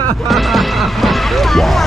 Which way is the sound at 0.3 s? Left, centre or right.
Centre.